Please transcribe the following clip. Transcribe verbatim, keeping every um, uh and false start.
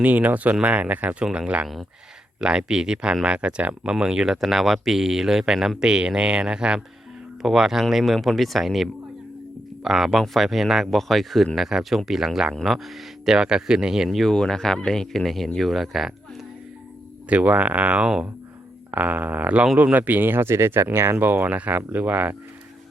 นี่เนาะส่วนมากนะครับ ช่วงหลังๆ หลายปีที่ผ่านมาก็จะมาเมืองอยู่รัตนวาปีเลยไปน้ำเปแน่นะครับ เพราะว่าทางในเมืองพลพิสัยนี่ อ่าบั้งไฟพญานาคบ่ค่อยขึ้นนะครับ ช่วงปีหลังๆเนาะแต่ว่าก็ขึ้นให้เห็นอยู่นะครับ ได้ขึ้นให้เห็นอยู่แล้วก็ ถือว่าเอา อ่าลองรุ่นว่าปีนี้เขาสิได้จัดงานบ่นะครับ หรือว่า